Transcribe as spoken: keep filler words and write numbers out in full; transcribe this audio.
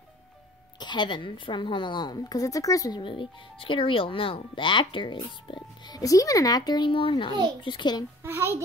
Kevin from Home Alone, because it's a Christmas movie. Scared of real? No, the actor is, but is he even an actor anymore? No, Hey. Just kidding. Hey.